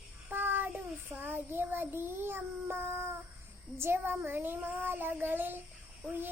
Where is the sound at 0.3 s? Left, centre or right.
Right.